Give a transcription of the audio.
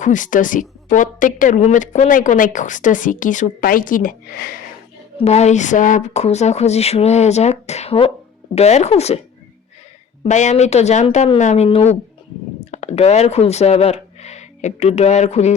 খুঁজতেছি, প্রত্যেকটা রুমের কোনায় কোনায় খুঁজতেছি কিছু পাই কি না। ভাই সাহেব, খোঁজাখুঁজি শুরু হয়ে যাক। ও ড্রয়ার খুলছে ভাই, আমি তো জানতাম না আমি নুব। ড্রয়ার খুলছে আবার, একটু ড্রয়ার খুললে।